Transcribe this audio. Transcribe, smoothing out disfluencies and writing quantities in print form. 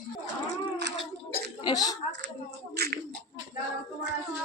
এসো।